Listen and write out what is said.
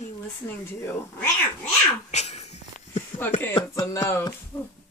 Are you listening to? Okay, that's enough.